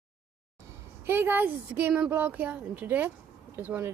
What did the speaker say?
Hey guys, it's Gaming Blog here, and today I just wanted